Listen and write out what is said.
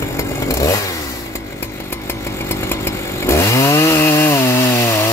(no speech)